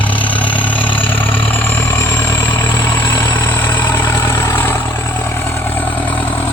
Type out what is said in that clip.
(no speech)